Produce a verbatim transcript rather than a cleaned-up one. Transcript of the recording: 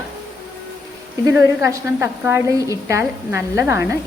ഇതിലൊരു കഷ്ണം തക്കാളി ഇട്ടാൽ നല്ലതാണ്.